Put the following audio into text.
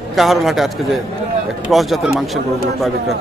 কাহারোল হাটে আজকে যে ক্রস জাতের মাংসের গরুগুলো ক্রয় বিক্রয়।